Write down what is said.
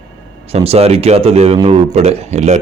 സംസാരിക്കാത്ത ദൈവങ്ങൾ ഉൾപ്പെടെ എല്ലാ.